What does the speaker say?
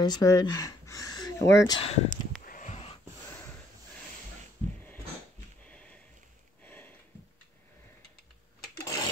But it worked.